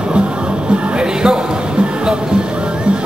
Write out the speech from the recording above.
Ready, go.